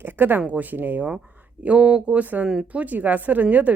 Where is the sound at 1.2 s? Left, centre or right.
Right.